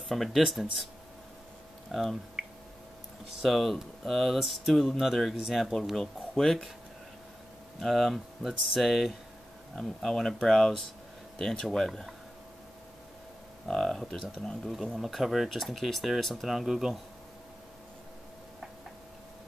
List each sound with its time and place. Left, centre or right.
0.1 s speech: centre
1.9 s speech: centre
2.4 s squish: centre
3.3 s speech: centre
7.8 s speech: centre
13.7 s speech: centre